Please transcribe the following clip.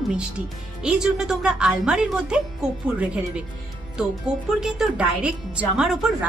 মিষ্টি। এই জন্য তোমরা আলমারির মধ্যে কর্পূর রেখে দেবে। তো কর্পূর কিন্তু ডাইরেক্ট জামার ওপর।